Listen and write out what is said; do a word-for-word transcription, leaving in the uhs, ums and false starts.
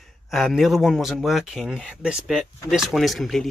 Um, the other one wasn't working. This bit, this one is completely